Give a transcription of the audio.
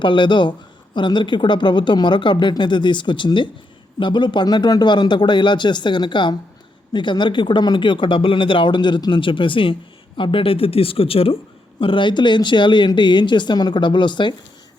పడలేదో వారందరికీ కూడా ప్రభుత్వం మరొక అప్డేట్ని అయితే తీసుకొచ్చింది. డబ్బులు పడినటువంటి వారంతా కూడా ఇలా చేస్తే కనుక మీకు అందరికీ కూడా మనకి ఒక డబ్బులు అనేది రావడం జరుగుతుందని చెప్పేసి అప్డేట్ అయితే తీసుకొచ్చారు. మరి రైతులు ఏం చేయాలి, ఏంటి, ఏం చేస్తే మనకు డబ్బులు వస్తాయి?